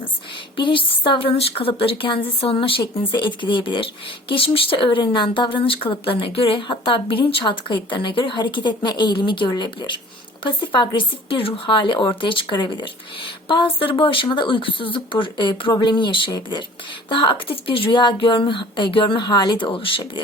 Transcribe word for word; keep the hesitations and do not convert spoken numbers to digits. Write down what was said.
Bilinçsiz davranış kalıpları kendinizi savunma şeklinizi etkileyebilir. Geçmişte öğrenilen davranış kalıplarına göre, hatta bilinçaltı kayıtlarına göre hareket etme eğilimi görülebilir. Pasif agresif bir ruh hali ortaya çıkarabilir. Bazıları bu aşamada uykusuzluk problemi yaşayabilir. Daha aktif bir rüya görme, görme hali de oluşabilir.